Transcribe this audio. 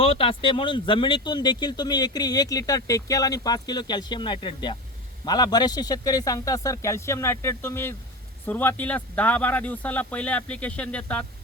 होत असते, म्हणून जमिनीतून देखील तुम्ही एकरी 1 लिटर टेकेल आणि 5 kilo calcium nitrate द्या. मला बरेचसे शेतकरी सांगतात, sir, calcium nitrate तुम्ही सुरुवातीला 10-12 दिवसाला पहिले ॲप्लिकेशन देतात.